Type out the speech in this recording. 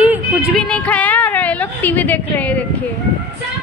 कुछ भी नहीं खाया और ये लोग टीवी देख रहे हैं। देखिए।